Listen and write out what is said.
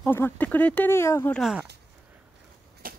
思ってくれてるやん、ほら。